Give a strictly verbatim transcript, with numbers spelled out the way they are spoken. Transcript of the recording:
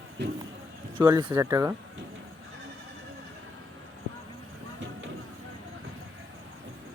চুয়াল্লিশ হাজার টাকা।